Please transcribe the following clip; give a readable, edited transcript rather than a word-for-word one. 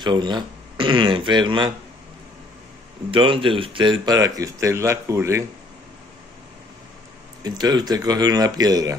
Persona enferma, donde usted, para que usted la cure, entonces usted coge una piedra.